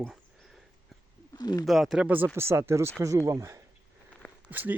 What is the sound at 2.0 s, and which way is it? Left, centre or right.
Speech, right.